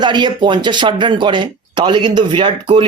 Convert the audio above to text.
দাঁড়িয়ে 50-60 রান করে, তাহলে কিন্তু বিরাট কোহলি।